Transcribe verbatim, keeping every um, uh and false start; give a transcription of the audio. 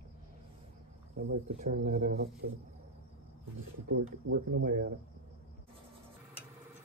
I'd like to turn that out, but I'll just keep work, working away at it.